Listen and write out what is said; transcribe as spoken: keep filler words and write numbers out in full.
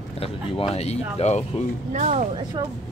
That's what you want to eat, dog food? No, that's what.